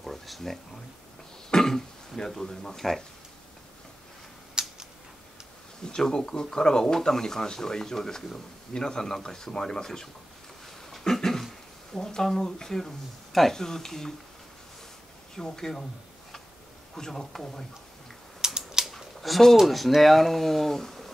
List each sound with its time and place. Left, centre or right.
0.0 s a sound: centre
1.5 s speech: centre
4.6 s a sound: centre
5.9 s speech: centre
15.3 s speech: centre
16.9 s speech: centre
18.4 s typing: centre
18.9 s a sound: centre
19.6 s speech: centre